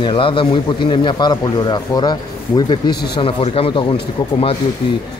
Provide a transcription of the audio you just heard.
Ελλάδα. Μου είπε ότι είναι μια πάρα πολύ ωραία χώρα. Μου είπε επίσης αναφορικά με το αγωνιστικό κομμάτι ότι